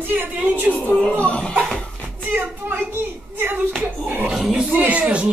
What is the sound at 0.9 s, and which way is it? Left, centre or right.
Speech, left.